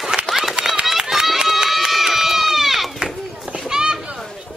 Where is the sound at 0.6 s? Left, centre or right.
Right.